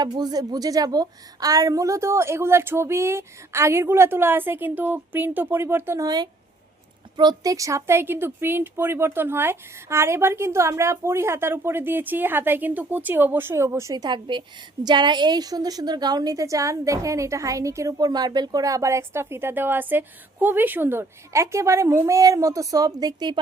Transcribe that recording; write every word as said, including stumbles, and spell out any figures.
বুঝে বুঝে যাব। আর মূলত এগুলার ছবি আগেরগুলো তোলা আছে, কিন্তু প্রিন্ট তো পরিবর্তন হয়, প্রত্যেক সপ্তাহে কিন্তু প্রিন্ট পরিবর্তন হয়। আর এবার কিন্তু আমরা পরি হাতার উপরে দিয়েছি, হাতায় কিন্তু কুচি অবশ্যই অবশ্যই থাকবে। যারা এই সুন্দর সুন্দর গাউন নিতে চান, দেখেন এটা হাইনিকের উপর মার্বেল করা, আবার এক্সট্রা ফিতা দেওয়া আছে, খুবই সুন্দর, একেবারে মোমের মতো সফট দেখতেই।